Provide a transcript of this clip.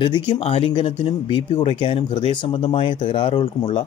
രതിക്കും ആലിംഗനത്തിനും BP കുറയ്ക്കാനും ഹൃദയ സംബന്ധമായ തകരാറുകൾക്കുമുള്ള